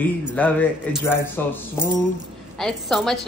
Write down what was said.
We love it. It drives so smooth. It's so much